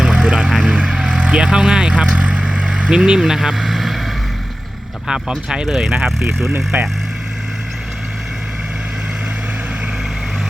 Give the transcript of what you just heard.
จังหวัดอุดรธานี เกียร์เข้าง่ายครับ นิ่มๆนะครับ สภาพพร้อมใช้เลยนะครับ 4018